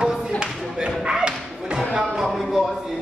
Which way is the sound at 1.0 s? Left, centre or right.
Centre.